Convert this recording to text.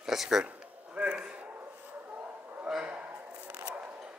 That's good. Left.